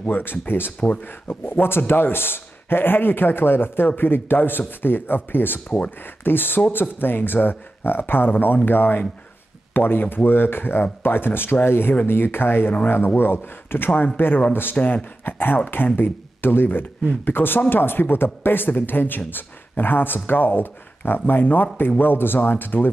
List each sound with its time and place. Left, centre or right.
0.0 s a man's voice: left